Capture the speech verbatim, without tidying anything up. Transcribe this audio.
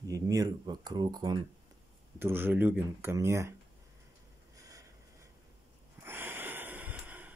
И мир вокруг, он дружелюбен ко мне.